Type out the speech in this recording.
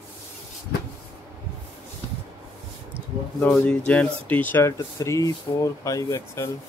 لو جی، gents T shirt 3، 4، 5 XL۔